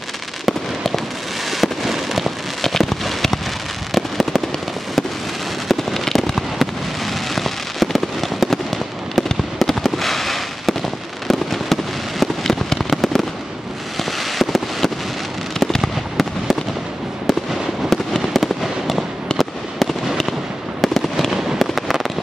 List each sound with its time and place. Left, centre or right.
0.5 s fireworks: centre
5.7 s fireworks: centre
17.8 s fireworks: centre